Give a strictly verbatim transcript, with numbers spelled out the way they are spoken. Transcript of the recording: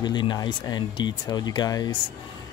Really nice and detailed, you guys.